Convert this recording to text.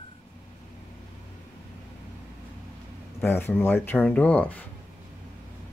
Bathroom light turned off.